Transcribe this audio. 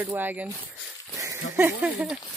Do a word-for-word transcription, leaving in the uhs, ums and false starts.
Wagon.